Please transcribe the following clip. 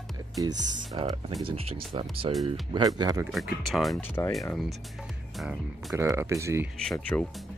is, I think, is interesting to them. So we hope they have a good time today, and we've got a busy schedule.